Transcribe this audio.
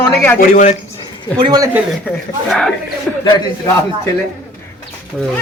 অনেকে আছে। পরিমলের ছেলে। That is Rahul ছেলে।